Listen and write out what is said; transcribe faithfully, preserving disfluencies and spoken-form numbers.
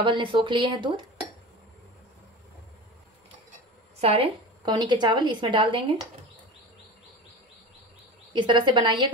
चावल ने सोख लिए हैं दूध। सारे कौनी के चावल इसमें डाल देंगे। इस तरह से बनाइएगा।